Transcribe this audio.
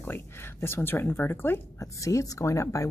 This one's written vertically. Let's see, it's going up by